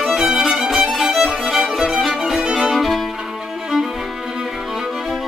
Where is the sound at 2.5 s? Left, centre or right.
Centre.